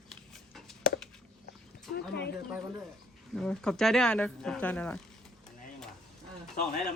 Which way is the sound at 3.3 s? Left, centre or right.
Centre.